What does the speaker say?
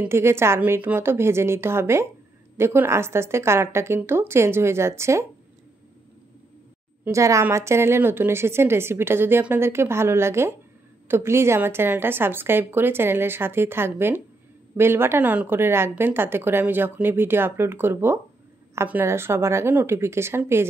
3 থেকে 4 মিনিট মতো ভেজে নিতে হবে। দেখুন আস্তে আস্তে কালারটা কিন্তু চেঞ্জ হয়ে যাচ্ছে। যারা আমার চ্যানেলে নতুন এসেছেন, রেসিপিটা যদি আপনাদেরকে ভালো লাগে তো প্লিজ আমার চ্যানেলটা সাবস্ক্রাইব করে চ্যানেলের সাথেই থাকবেন। Bell button on করে রাখবেন, তাতে করে আমি যখনই ভিডিও আপলোড করব আপনারা সবার আগে নোটিফিকেশান পেয়ে।